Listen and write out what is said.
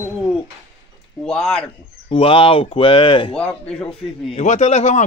O arco. O álcool, é. O arco de João Firmino. Eu vou até levar uma